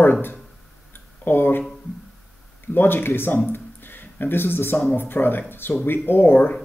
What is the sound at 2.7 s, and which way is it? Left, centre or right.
Speech, left.